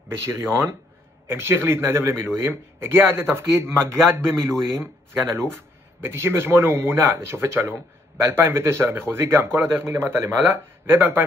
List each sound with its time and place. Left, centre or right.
0.3 s a man's voice: right